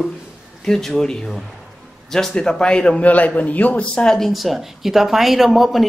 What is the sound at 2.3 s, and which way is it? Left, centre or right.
Speech, centre.